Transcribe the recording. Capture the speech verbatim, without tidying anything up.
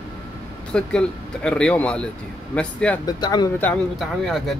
ትክክል ትዕርዮ ማለት እዩ። መስትያት ብጣዕሚ ብጣዕሚ ብጣዕሚ።